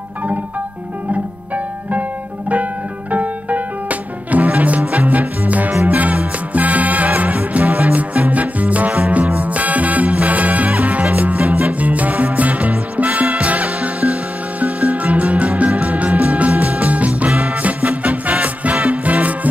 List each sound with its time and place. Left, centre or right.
1.1 s music: right